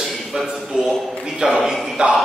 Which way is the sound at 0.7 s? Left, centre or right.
Centre.